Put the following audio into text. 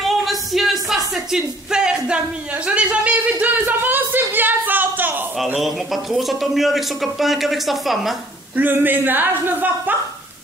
Mon monsieur, ça c'est une paire d'amis, hein. Je n'ai jamais vu deux hommes aussi bien s'entendre. Alors, mon patron s'entend mieux avec son copain qu'avec sa femme, hein. Le ménage ne va pas.